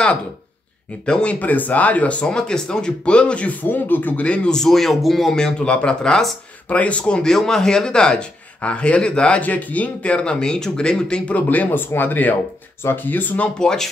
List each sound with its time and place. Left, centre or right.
1.0 s speech: left
2.2 s a man's voice: centre
3.6 s speech: left
4.5 s a man's voice: centre
6.7 s a man's voice: left
11.3 s speech: left
13.6 s a man's voice: centre